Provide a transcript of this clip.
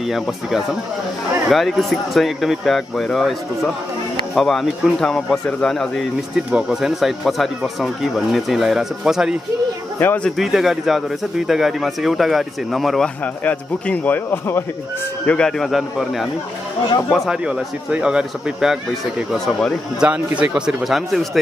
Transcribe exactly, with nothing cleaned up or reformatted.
यहाँ बसेका छौँ। गाडीको सिट चाहिँ एकदमै प्याक भएर यस्तो छ। अब हामी कुन ठाउँमा बसेर जाने अझै निश्चित भएको छैन, सायद पछाडि बस्छौँ कि भन्ने चाहिँ लागिरहेको छ। पछाडि यहाँबाट चाहिँ दुईवटा गाडी जाँदो रहेछ, दुईवटा गाडीमा चाहिँ एउटा गाडी चाहिँ नम्बरवाला आज बुकिङ भयो, अब यो गाडीमा जानुपर्ने हामी। पछाडि होला सिट चाहिँ, अगाडि सबै प्याक भइसकेको छ भने जानकी चाहिँ कसरी बस्छ, हामी चाहिँ उस्तै।